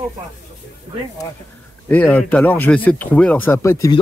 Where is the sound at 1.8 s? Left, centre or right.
Centre.